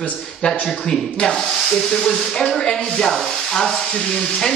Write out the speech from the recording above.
That you're cleaning. Now, if there was ever any doubt as to the intent